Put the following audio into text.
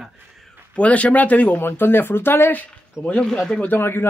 Puedes sembrar, te digo, un montón de frutales, como yo tengo aquí una.